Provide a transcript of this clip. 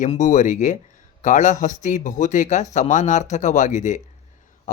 ಎಂಬುವರಿಗೆ ಕಾಳಹಸ್ತಿ ಬಹುತೇಕ ಸಮಾನಾರ್ಥಕವಾಗಿದೆ.